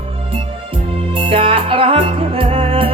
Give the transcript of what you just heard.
จะรักเธอ